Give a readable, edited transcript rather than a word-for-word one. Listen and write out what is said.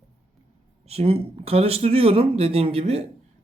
Şimdi karıştırıyorum dediğim gibi.